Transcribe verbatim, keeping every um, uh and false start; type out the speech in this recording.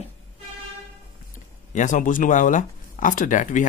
यहाँसम्म बुझ्नुभयो होला। After that we.